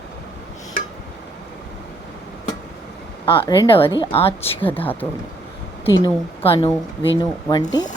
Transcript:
రెండవది ఆచ్చిక ధాతువులు. తిను, కను, విను వంటి.